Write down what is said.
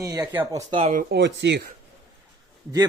Як я поставив оцих.